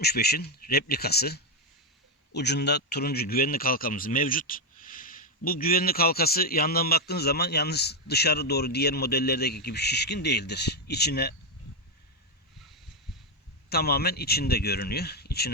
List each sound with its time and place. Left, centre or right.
0.0 s speech: left
13.7 s speech: left